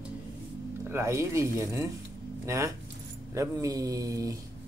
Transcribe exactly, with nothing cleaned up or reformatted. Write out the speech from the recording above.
หลายเหรียญ นะ แล้วมี